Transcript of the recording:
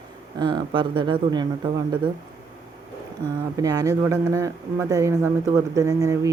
പർദ്ദയുടെ തുണിയാണ് കേട്ടോ വേണ്ടത്. അപ്പോൾ ഞാനിതിവിടെ ഇങ്ങനെ ഉമ്മ തിരയുന്ന സമയത്ത് വെറുതെ ഇങ്ങനെ.